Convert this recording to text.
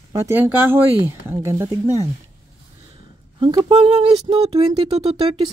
Pati ang kahoy, ang ganda tignan. Ang kapal ng snow, 22 to 30.